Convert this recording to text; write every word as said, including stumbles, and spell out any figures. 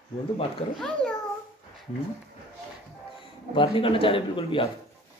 बोल दो, बात करो। हेलो। हम्म, बात नहीं करना चाह रहे बिल्कुल भी आप।